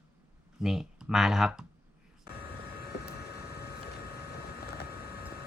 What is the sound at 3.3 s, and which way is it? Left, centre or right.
Vehicle, left.